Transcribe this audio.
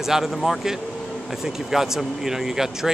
Out of the market. I think you've got some, you got trade.